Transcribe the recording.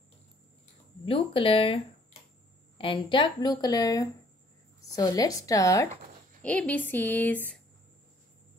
blue color and dark blue color. So let's start ABCs.